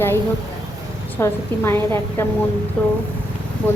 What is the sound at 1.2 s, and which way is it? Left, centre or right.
A woman's voice, centre.